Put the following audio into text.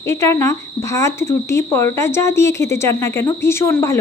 এটা না ভাত, রুটি, পরোটা যা দিয়ে খেতে চান না কেন ভীষণ ভালো।